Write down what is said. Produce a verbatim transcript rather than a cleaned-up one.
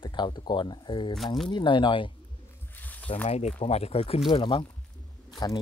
แต่เก่าแต่ก่อนเออนั่งนิดๆหน่อยๆสมัยเด็กผมอาจจะเคยขึ้นด้วยหรือมั้ง คันนี้.